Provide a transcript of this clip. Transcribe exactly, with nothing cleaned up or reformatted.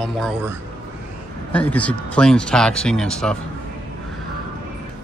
One more over. You can see planes taxiing and stuff.